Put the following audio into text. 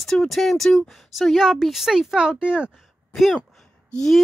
To attend to, so y'all be safe out there. Pimp. Yeah.